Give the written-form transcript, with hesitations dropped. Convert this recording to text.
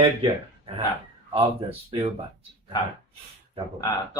Behavior นะฮะ of the Steel Buds ครับ ครับผม ก็